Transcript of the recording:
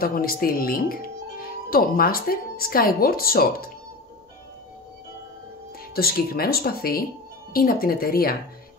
Πρωταγωνιστή Link, το Master Skyward Sword. Το συγκεκριμένο σπαθί είναι από την εταιρεία.